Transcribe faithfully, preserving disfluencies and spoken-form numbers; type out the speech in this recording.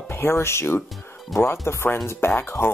Parachute brought the friends back home.